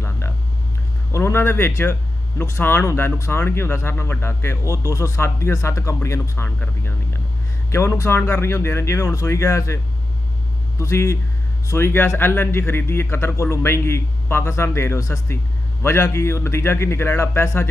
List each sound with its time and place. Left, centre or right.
1.1 s speech: left
10.8 s speech: left